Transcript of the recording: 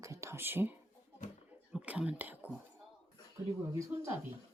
이렇게 다시 이렇게 하면 되고. 그리고 여기 손잡이.